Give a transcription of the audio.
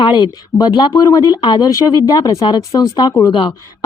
शाळेत बदलापूरमधील आदर्श विद्या प्रसारक संस्था कुळगाव.